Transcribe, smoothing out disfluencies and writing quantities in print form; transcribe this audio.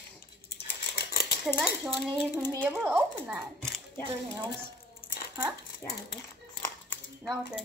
Because then she won't even be able to open that. Yeah. Her nails. Huh? Yeah, I will. No, with her.